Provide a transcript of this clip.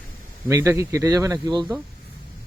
মেঘটা কি কেটে যাবে না কি বলতো?